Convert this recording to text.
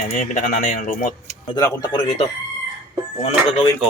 Yan yung pinakananay ng lumot. May dala akong takuri dito. Kung anong gagawin ko.